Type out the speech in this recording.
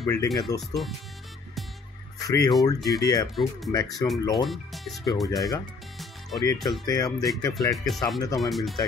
Building है दोस्तों, Freehold GDA approved, maximum loan इस पे हो जाएगा। और ये चलते हैं, हम देखते हैं फ्लैट के सामने तो हमें मिलता है।